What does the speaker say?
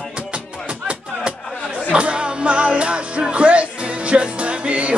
Grant my last request and just let me.